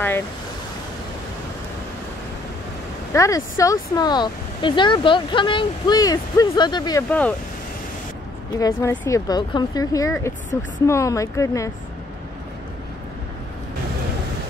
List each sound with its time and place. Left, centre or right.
3.1 s speech: centre
8.5 s speech: centre